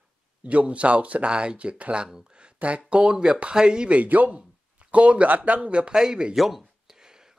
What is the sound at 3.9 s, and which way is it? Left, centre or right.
Speech, right.